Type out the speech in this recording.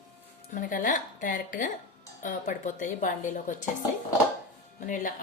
మనకి అలా డైరెక్ట్గా పడిపోతాయి బాండీలోకి వచ్చేసి. మనం ఇలా.